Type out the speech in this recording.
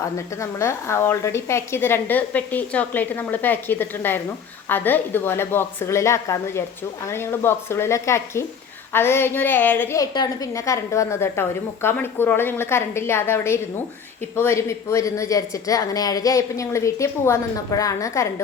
എന്നിട്ട് നമ്മൾ already pack ചെയ്ത് 2 പെട്ടി ചോക്ലേറ്റ് നമ്മൾ പാക്ക് ചെയ്തിട്ടുണ്ടായിരുന്നു. അത് ഇതുപോലെ ബോക്സുകളിലാക്കാമെന്ന് വിചാരിച്ചു. അങ്ങനെ ഞങ്ങൾ ബോക്സുകളിലൊക്കെ ആക്കി. അത് കഴിഞ്ഞ് ഒരു 7:30 ആയിട്ടാണ് പിന്നെ കറണ്ട് വന്നത് കേട്ടോ. ഒരു മുക്കാൽ മണിക്കൂറോളം ഞങ്ങൾ കറണ്ടില്ലാതെ അവിടെ ഇരുന്നു. ഇപ്പോൾ വരും ഇപ്പോൾ വരും എന്ന് വിചാരിച്ചിട്ട്. അങ്ങനെ 7:30 ആയപ്പോൾ ഞങ്ങൾ വീട്ടിൽ പോകാൻ നിന്നപ്പോഴാണ് കറണ്ട്.